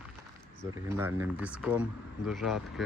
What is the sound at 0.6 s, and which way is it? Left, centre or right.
Speech, centre.